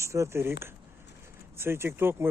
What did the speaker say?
Четвертий рік. Цей TikTok ми